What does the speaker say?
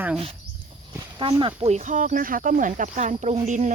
การหมักปุ๋ยคอกนะคะ ก็เหมือนกับการปรุงดิน